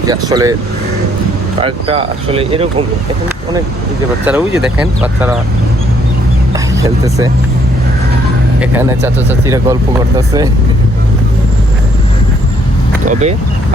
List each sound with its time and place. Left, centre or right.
0.1 s speech: centre
1.6 s speech: centre
4.3 s speech: centre
6.7 s speech: centre
8.6 s speech: centre
13.1 s speech: centre